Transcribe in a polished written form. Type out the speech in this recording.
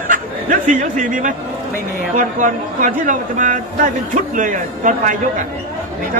ยกสี่มีไหม ไม่มีครับ ก่อนที่เราจะมาได้เป็นชุดเลยอ่ะตอนปลายยกอ่ะ ไม่